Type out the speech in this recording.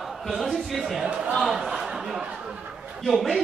可能是缺钱啊。有没？